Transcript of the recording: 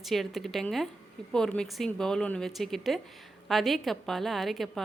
எடுத்துக்கிட்டேங்க. இப்போ ஒரு மிக்சிங் பவுல் ஒன்று வச்சுக்கிட்டு அதே கப்பால் அரை கப்.